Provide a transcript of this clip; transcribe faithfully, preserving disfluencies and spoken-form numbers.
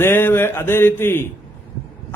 ಅದೇ ಅದೇ ರೀತಿ.